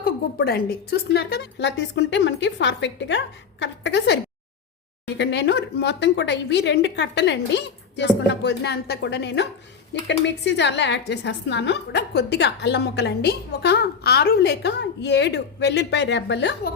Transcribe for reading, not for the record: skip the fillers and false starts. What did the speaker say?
ఒక గుప్పుడు అండి. చూస్తున్నారు కదా, అలా తీసుకుంటే మనకి పర్ఫెక్ట్గా కరెక్ట్గా సరిపోతుంది. ఇక్కడ నేను మొత్తం కూడా ఇవి 2 కట్టలండి. చేసుకున్న పుదీనా అంతా కూడా నేను ఇక్కడ మిక్సీ జార్లో యాడ్ చేసేస్తున్నాను. కూడా కొద్దిగా అల్లం ముక్కలండి, ఒక 6 లేక 7 వెల్లుల్లిపాయ రెబ్బలు,